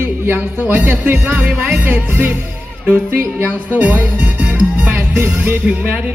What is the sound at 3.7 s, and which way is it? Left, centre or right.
Speech, right.